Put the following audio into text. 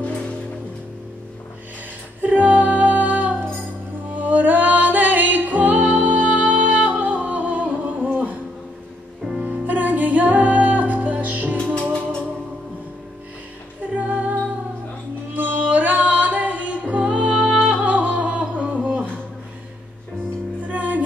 Рано, раненько, рання пташино, рано, раненько.